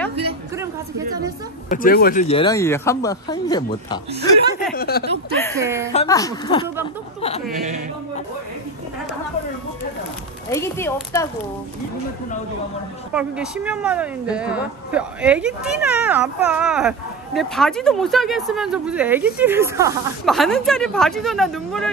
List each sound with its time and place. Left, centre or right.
1.7 s speech: left
4.7 s speech: left
5.3 s speech: centre
5.6 s a woman's voice: centre
5.9 s speech: centre
10.5 s speech: centre
13.1 s speech: centre